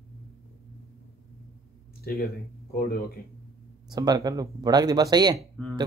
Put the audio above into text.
ٹھیک ہے سئیں، کھول ݙیو اکھیں۔ صبر کر لو، بھڑک دی بس صحیح ہے۔